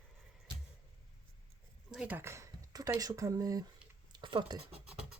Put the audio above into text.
No i tak, tutaj szukamy kwoty.